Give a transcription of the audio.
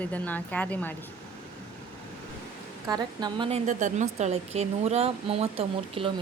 ಇದನ್ನು ಕ್ಯಾರಿ ಮಾಡಿ. ಕರೆಕ್ಟ್ ನಮ್ಮನೆಯಿಂದ ಧರ್ಮಸ್ಥಳಕ್ಕೆ 133 ಕಿಲೋಮೀಟರ್.